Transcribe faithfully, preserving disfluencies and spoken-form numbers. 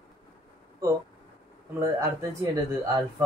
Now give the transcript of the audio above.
ഇപ്പോൾ നമ്മൾ അടുത്തത് ചെയ്യേണ്ടത് ആൽഫ.